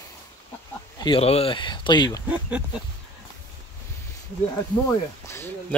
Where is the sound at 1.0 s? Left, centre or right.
Left.